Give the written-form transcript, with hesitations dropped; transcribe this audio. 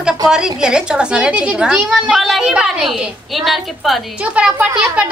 के परी भी रे, चलो सरे ठीक बा। जीवन नहीं भला ही बानी इनर के परी। चुप रह, पटिया पर।